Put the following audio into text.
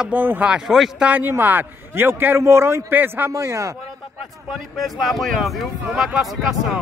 Bom o racho, hoje tá animado. E eu quero o Mourão em peso amanhã. O Mourão tá participando em peso lá amanhã, viu? Numa classificação.